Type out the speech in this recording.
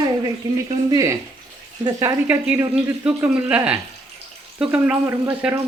இன்றைக்கி வந்து இந்த சாதிக்காய் கீரை வந்து தூக்கம் இல்லை, தூக்கம் இல்லாமல் ரொம்ப சிரமம்.